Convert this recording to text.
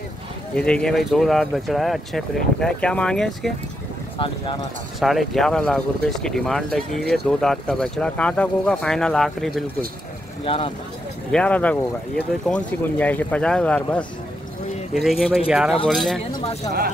ये देखिए भाई, दो दांत बछड़ा है, अच्छे प्रिंट का है। क्या मांगे इसके? 11.5 लाख। 11.5 लाख रुपए इसकी डिमांड लगी हुई है। दो दांत का बछड़ा। कहाँ तक होगा फाइनल आखिरी? बिल्कुल 11 तक। 11 तक होगा। ये तो कौन सी गुंजाइश है, 50,000 बस। ये देखिए भाई, 11 बोल रहे हैं।